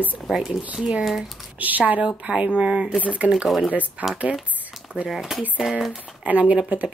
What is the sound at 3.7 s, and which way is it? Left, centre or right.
Speech, right.